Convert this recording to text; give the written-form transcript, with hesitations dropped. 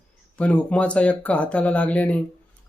पण हुकमाचा एक्का हाताला लागल्याने.